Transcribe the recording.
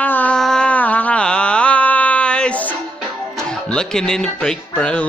Looking in the freak bro.